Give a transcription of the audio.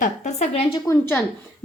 तर सगळ्यांचे कुंचन.